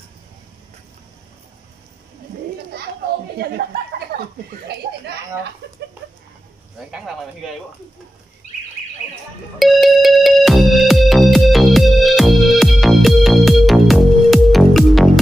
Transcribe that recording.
Rồi cắn ra mày ghê quá.